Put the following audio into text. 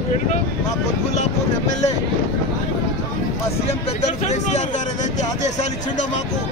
మా కుత్బుల్లాపూర్ ఎమ్మెల్యే, మా సీఎం పెద్దలు కేసీఆర్ గారు ఏదైతే ఆదేశాలు ఇచ్చిండో మాకు.